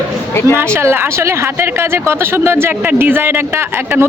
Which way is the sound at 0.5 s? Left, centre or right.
Right.